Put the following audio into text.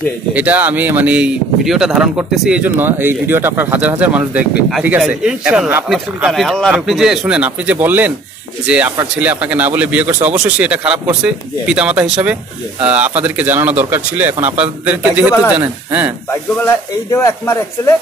এটা আমি মানে এই ভিডিওটা ধারণ করতেছি এই জন্য, এই ভিডিওটা আপনার হাজার হাজার মানুষ দেখবে, ঠিক আছে? এখন আপনি যে শুনেন, আপনি যে বললেন যে আপনার ছেলে আপনাকে না বলে বিয়ে করছে, অবশ্যই সে এটা খারাপ করছে। পিতামাতা হিসাবে আপনাদেরকে জানানো দরকার ছিল। এখন আপনাদেরকে যেহেতু জানেন, হ্যাঁ, ভাগ্যবেলা এইটাও একমার এক ছেলে।